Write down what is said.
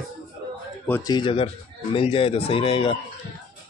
वो चीज़ अगर मिल जाए तो सही रहेगा।